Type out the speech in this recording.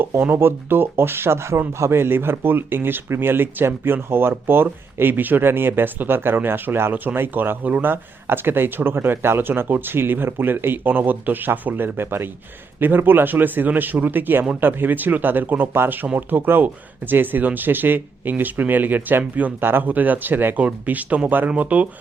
অনবদ্য অসাধারণভাবে Liverpool English Premier League champion হওয়ার পর এই বিষয়টা নিয়ে ব্যস্ততার কারণে আসলে আলোচনাই করা হলো না। আজকে তাই ছোটখাটো একটা আলোচনা করছি লিভারপুলের এই অনবদ্য সাফল্যের ব্যাপারেই। লিভারপুল আসলে সিজনের শুরুতে কি এমনটা ভেবেছিল তাদের কোনো পার সমর্থকরাও যে সিজন শেষে ইংলিশ প্রিমিয়ার লিগের চ্যাম্পিয়ন তারা হতে যাচ্ছে রেকর্ড 20তম বারের মতো?